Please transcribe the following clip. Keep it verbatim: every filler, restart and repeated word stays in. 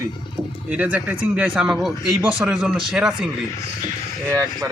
এটা যে একটা চিংড়ি আছে আমাকে এই বছরের জন্য সেরা চিংড়ি একবার।